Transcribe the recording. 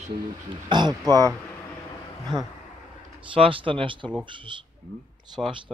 Luksuz? Pa, svašta nešto luksuz. Svašta.